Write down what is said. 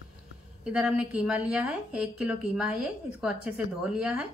इधर हमने कीमा लिया है, 1 किलो कीमा है ये, इसको अच्छे से धो लिया है।